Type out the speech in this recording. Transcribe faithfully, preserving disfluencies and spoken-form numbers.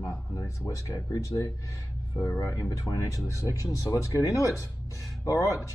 Underneath the Westgate Bridge there for uh, in between each of the sections. So let's get into it. All right.